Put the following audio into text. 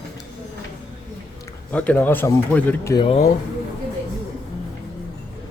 밖에 나가서 한번 보여드릴게요.